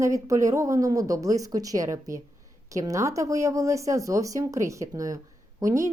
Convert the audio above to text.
На відполірованому до блиску черепі. Кімната виявилася зовсім крихітною. У ній